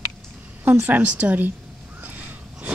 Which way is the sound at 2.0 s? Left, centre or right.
Right.